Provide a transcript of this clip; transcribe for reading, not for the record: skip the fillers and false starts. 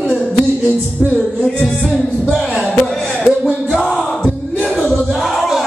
The experience, it seems bad, but when God delivers us out